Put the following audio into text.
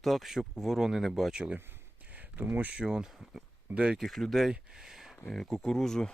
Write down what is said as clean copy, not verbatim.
Так, щоб ворони не бачили. Тому що деяких людей кукурузу.